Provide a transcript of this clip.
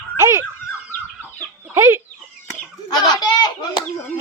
Hey. Hey.